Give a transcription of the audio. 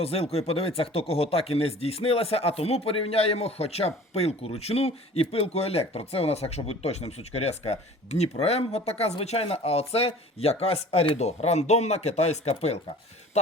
Морозилкою подивитися, хто кого, так і не здійснилося, а тому порівняємо хоча б пилку ручну і пилку електро. Це у нас, якщо бути точним, сучкорезка Дніпро М, от така звичайна, а оце якась Арідо, рандомна китайська пилка.